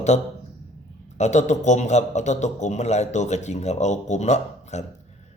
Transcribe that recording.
เอาตัวกลมครับ เอาตัวกลมมันหลายตัวก็จริงครับ เอากลมเนาะครับ